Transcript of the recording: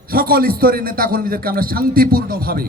সকল স্তরের নেতাকর্মীদেরকে আমরা শান্তিপূর্ণভাবে।